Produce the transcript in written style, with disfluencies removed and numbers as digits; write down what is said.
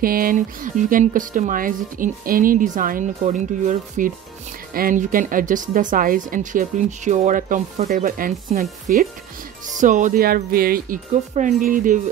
You can customize it in any design according to your fit, and you can adjust the size and shape to ensure a comfortable and snug fit. So they are very eco-friendly. They